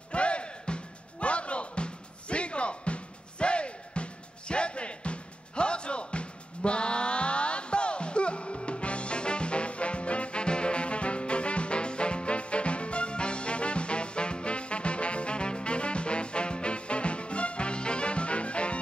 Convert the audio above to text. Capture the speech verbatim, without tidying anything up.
Tres, cuatro, cinco, seis, siete, ocho. ¡Mambo!